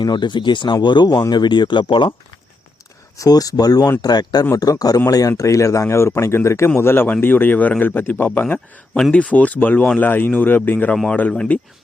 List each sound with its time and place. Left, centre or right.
0.0 s speech: left
3.2 s speech: left
10.9 s speech: centre
11.2 s speech: centre